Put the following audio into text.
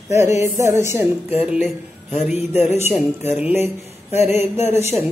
अरे दर्शन कर ले, हरि दर्शन कर ले, अरे दर्शन।